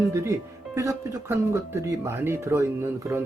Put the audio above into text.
들이 뾰족뾰족한 것들이 많이 들어있는 그런.